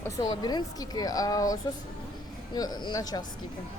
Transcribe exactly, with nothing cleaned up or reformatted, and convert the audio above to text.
Ось о лабіринт скільки, а ось ось, ну, на час скільки.